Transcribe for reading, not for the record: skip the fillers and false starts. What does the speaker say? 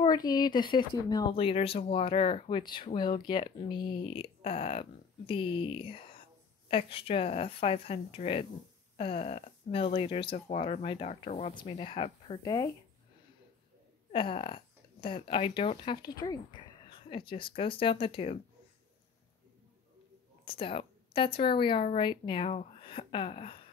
40 to 50 milliliters of water, which will get me the extra 500 milliliters of water my doctor wants me to have per day that I don't have to drink. It just goes down the tube. So that's where we are right now.